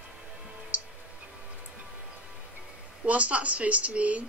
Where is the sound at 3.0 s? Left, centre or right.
Right.